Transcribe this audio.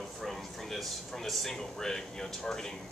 From this single rig, targeting.